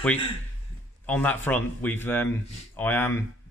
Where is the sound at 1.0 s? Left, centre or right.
Centre.